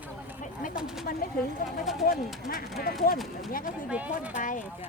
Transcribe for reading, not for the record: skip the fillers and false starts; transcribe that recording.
ไม่ต้องมันไม่ถึงก็ไม่ต้องพ่นมากไม่ต้องพ่นแบบเนี้ยก็คือหยุดพ่นไป